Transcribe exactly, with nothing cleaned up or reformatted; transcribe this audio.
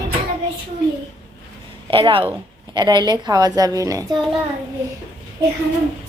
এড়াও, এড়াইলে খাওয়া যাবে না। চলো এখানে।